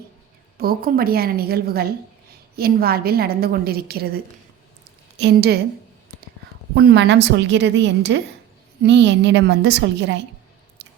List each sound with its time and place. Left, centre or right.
0.5 s a woman's voice: right
6.7 s a woman's voice: right